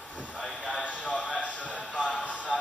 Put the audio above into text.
Dai, guys, show excellent.